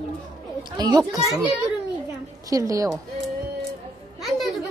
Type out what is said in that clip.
Ay, yok kızım. Ben de dürüm yiyeceğim. Kirliye o. Ben de dürüm.